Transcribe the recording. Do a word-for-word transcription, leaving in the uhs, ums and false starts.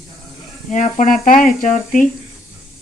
हे आपण आता ह्याच्यावरती.